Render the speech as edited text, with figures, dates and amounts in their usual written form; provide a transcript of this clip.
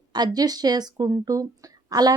Adjust చేసుకుంటూ అలా.